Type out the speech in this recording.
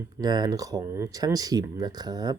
งานของช่างฉิมนะครับ